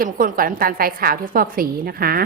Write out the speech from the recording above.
ข้มข้นกว่าน้ำตาลทรายขาวที่ฟอกสีนะคะ